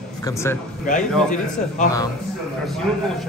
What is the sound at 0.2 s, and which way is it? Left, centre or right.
Speech, centre.